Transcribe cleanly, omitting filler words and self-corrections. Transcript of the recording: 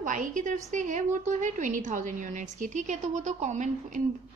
Y की तरफ से है वो तो है 20,000 यूनिट्स की, ठीक है, तो वो तो कॉमन इन।